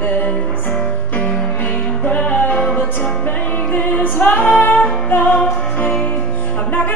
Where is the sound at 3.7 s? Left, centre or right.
Left.